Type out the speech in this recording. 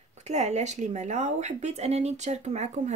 قلت لها علاش لما لا، وحبيت انني نتشارك معكم.